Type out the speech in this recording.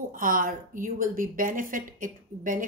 will be benefited.